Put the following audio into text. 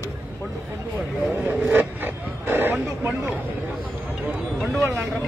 పండు పండు పండు పండు పండు వాళ్ళు.